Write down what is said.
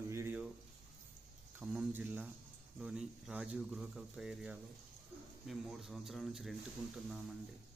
Video Khammam జిల్లాలోని రాజీవ్ గృహకల్ప ఏరియాలో మేము 3 సంవత్సరాల నుంచి రెంట్కుంటున్నామండి.